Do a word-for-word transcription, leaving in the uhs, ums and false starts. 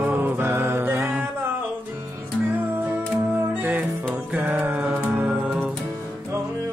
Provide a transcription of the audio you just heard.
Over. Damn all these beautiful Beautiful girls. Only.